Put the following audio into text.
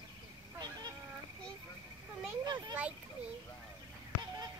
Flamingos like me.